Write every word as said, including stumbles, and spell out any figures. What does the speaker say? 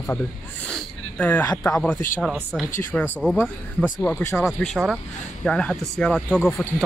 قبل. أه حتى عبرت الشارع تصير هيك شوية صعوبة، بس هو اكو إشارات بالشارع، يعني حتى السيارات توقف وتنتظر.